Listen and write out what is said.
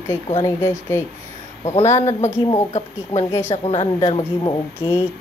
Kay ko ani guys, kay wa ko naanad maghimo og cupcake man guys, ako naandan maghimo og cake.